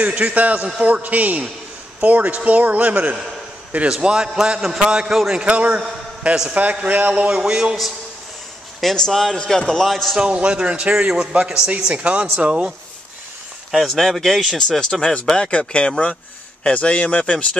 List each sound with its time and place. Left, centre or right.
0.0 s a man's voice: right
4.0 s a man's voice: centre; by 7.2 s right
7.2 s a man's voice: centre
8.8 s a man's voice: centre
10.1 s a man's voice: centre
13.7 s speech: centre; by 17.5 s left